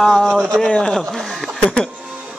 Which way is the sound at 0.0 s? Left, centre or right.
Centre.